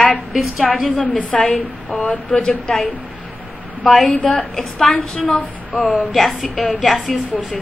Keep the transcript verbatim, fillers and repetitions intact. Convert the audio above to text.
That discharges a missile or projectile by the expansion of uh, gas, uh, gaseous forces.